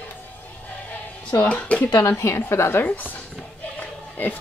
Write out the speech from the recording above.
So I'll keep that on hand for the others, if